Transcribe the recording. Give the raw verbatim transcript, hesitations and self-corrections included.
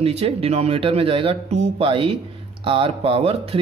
नीचे डिनोमिनेटर में जाएगा two pi r power three.